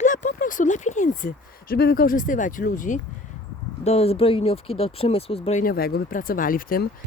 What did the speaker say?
Po prostu dla pieniędzy, żeby wykorzystywać ludzi do zbrojeniówki, do przemysłu zbrojeniowego, by pracowali w tym.